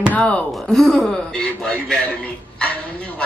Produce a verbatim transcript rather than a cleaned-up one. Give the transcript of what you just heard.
No. Hey, why you mad at me? I don't know.